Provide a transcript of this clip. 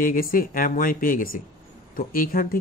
পেয়ে গেছি, MY পেয়ে গেছি। তো এইখান থেকে।